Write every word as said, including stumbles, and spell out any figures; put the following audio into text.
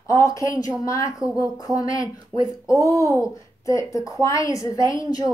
Archangel Michael will come in with all the, the choirs of angels.